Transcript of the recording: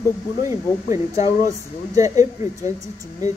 Gbogbo olóyìnbó ń pè ní Taurus, ó jẹ́ April 20 to May.